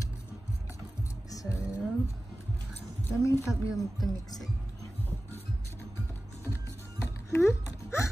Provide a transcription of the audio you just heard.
So, let me help you to mix it.